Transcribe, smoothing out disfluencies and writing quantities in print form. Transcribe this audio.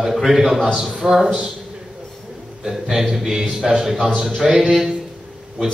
A critical mass of firms that tend to be especially concentrated with